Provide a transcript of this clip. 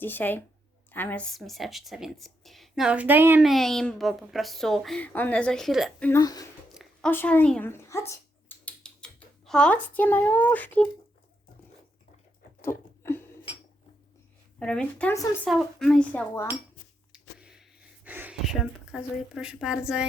Dzisiaj tam jest w miseczce, więc no już dajemy im, bo po prostu one za chwilę, no, oszaleją. Chodź. Chodźcie, maluszki. Tu. Dobra, więc tam są same zioła. Już wam pokazuję, proszę bardzo.